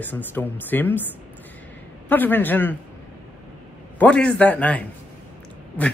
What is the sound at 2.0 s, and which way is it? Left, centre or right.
Speech, centre.